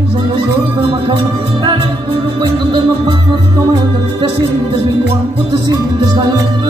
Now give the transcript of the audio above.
Son los de macana, pero puro cuento donde no pasas tomando, te sientes bien guapo, te sientes galán.